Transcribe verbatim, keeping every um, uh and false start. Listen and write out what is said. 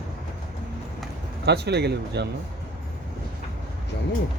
Kaç kilo gelir bu canlı? Canlı mı?